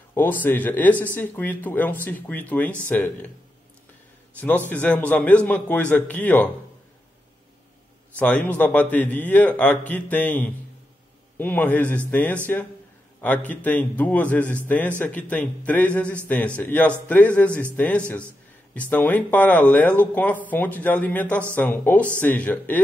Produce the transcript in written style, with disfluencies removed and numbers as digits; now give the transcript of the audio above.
Ou seja, esse circuito é um circuito em série. Se nós fizermos a mesma coisa aqui, ó, saímos da bateria, aqui tem uma resistência, aqui tem duas resistências, aqui tem três resistências. E as três resistências estão em paralelo com a fonte de alimentação. Ou seja,